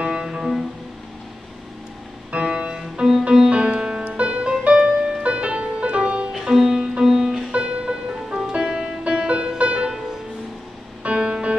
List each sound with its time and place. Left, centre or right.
0.0 s music: right
2.4 s music: right
6.4 s music: centre
11.1 s music: centre